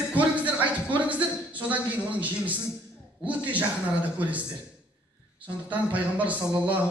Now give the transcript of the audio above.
Көріңіздер, айтып көріңіздер, содан кейін оның жемісін өте жақын арада көресіздер. Сондықтан пайғамбар саллаллаху.